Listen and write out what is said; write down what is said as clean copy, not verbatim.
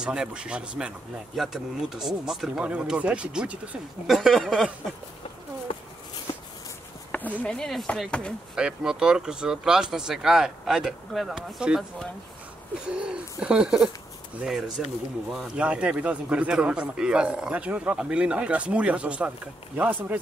Se ne bušiš s menom. Ne. Ja te mu unutra strpam motorku. Gucci, to sve. I meni je nešto rekli. E, motorku se, prašta se kaj, ajde. Gledam vas, oba dvoje. Ne, rezervnu gumu van. Ja tebi dolazim ko rezervna oprema. Pazi, ja ću unutra. A Milina, ako nas Murija zaustavi, kaj? Ja sam.